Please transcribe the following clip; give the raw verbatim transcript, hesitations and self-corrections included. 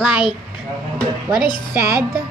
Like what I said.